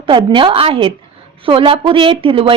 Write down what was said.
तज्ज्ञ आहेत. सोलापूर येथील.